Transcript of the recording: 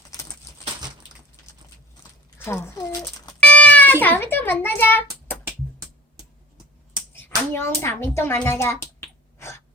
자, 아, 다음에 또 만나자. 안녕, 다음에 또 만나자.